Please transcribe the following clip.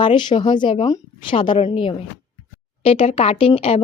সহজ এবং সাধারণ নিয়মে। এটার কাটিং এবং